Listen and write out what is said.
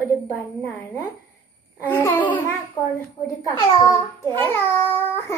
ഒരു ബണ്ണാണ്, പിന്നെ ഒരു കട്ട്ലേറ്റ്.